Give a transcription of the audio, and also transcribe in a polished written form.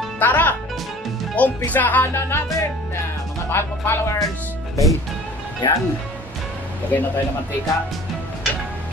Tara! Umpisahan na natin, mga mahal kong followers. Okay. Yan. Lagay na tayo ng mantika.